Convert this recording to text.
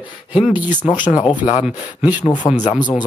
Handys noch schneller aufladen, nicht nur von Samsung,